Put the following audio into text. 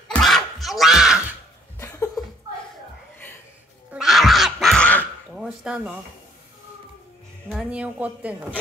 どうしたの？何怒ってんの？